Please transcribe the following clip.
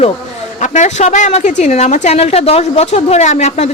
লোক। আপনারা সবাই আমাকে চিনেন, আমার চ্যানেলটা 10 বছর ধরে আমি আপনাদের।